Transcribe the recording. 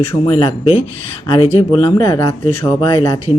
সময় লাগবে। আর এই যে বললাম না, রাত্রে সবাই লাঠি।